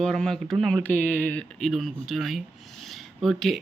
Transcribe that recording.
ஓரமாக இருக்கட்டும். நம்மளுக்கு இது ஒன்று கொடுத்துருவாங்க. ஓகே.